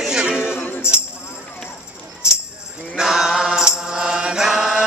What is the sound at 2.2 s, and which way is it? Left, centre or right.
Music, centre.